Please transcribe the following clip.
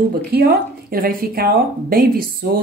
Aqui, ó, ele vai ficar, ó, bem viçoso.